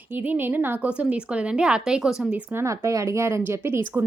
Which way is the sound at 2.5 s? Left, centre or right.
Right.